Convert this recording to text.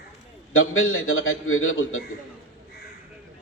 Dumbbell नाही, त्याला काहीतरी वेगळं बोलतात ते.